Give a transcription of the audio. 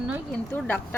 কিন্তু ডাক্তার।